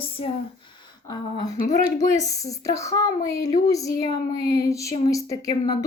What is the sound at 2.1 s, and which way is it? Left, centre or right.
A woman's voice, centre.